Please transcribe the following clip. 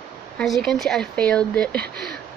As you can see, I failed it.